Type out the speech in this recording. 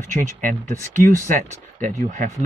Changed, and the skill set that you have